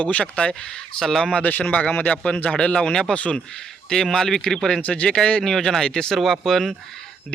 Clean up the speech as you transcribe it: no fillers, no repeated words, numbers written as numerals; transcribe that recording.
बघू शकताय, सल्ला मार्गदर्शन भागामध्ये आपण झाडं लावण्यापासून ते माल विक्रीपर्यंत जे काही नियोजन आहे ते सर्व आपण.